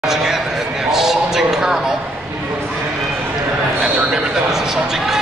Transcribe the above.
Once again, salted caramel. And remember that was a salted.